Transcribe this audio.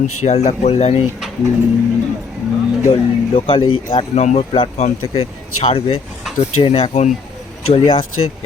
Sealdah Kalyani local এই 1 নম্বর platform থেকে ছাড়বে। তো ট্রেন এখন চলে আসছে।